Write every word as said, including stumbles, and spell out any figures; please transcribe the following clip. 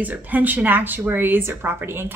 Or pension actuaries or property and